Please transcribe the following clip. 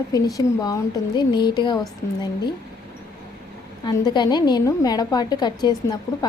Finishing బాగుంటుంది, నీట్గా వస్తుందండి. అందుకనే నేను మెడపాటు కట్ చేసినప్పుడు.